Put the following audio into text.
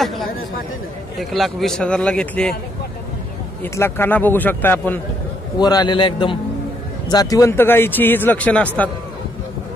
1,20,000ला घेतली. इथला काना बघू शकता आपण, वर आलेला एकदम. जातीवंत गायीची हीच लक्षणं असतात.